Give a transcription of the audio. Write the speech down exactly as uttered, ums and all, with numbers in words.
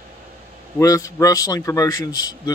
With wrestling promotions, the